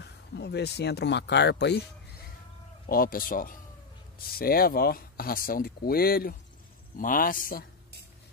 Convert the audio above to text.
Vamos ver se entra uma carpa aí. Ó, pessoal, ceva, ó, a ração de coelho, massa.